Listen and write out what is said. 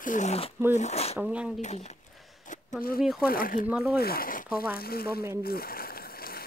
พื้นมื่น ต้องย่างดีๆ มันบ่มีคนเอาหินมาโรยหรอก เพราะว่ามันบ่แม่นอยู่